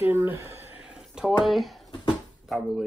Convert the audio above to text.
Toy. Probably.